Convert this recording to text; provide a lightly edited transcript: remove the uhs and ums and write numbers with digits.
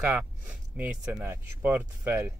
Miejsce na jakiś portfel.